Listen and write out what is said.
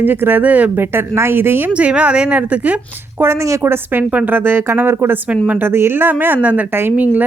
செஞ்சுக்கிறது better. நான் இதையும் செய்வேன். அதே நேரத்துக்கு குழந்தைங்க கூட ஸ்பெண்ட் பண்ணுறது, கணவர் கூட ஸ்பெண்ட் பண்ணுறது எல்லாமே அந்தந்த டைமிங்கில்.